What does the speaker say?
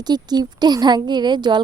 কি কিপটে নাকি রে, জল।